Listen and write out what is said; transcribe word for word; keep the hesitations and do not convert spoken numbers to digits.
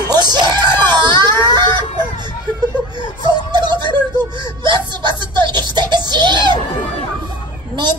教えろ。そんなこと言われるとますますトイレ行きたいだし。めん。